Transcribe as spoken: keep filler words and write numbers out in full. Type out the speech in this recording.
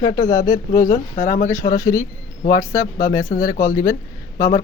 যাদের প্রয়োজন তারা আমাকে সরাসরি হোয়াটসঅ্যাপ বা মেসেঞ্জারে কল দিবেন বা আমার।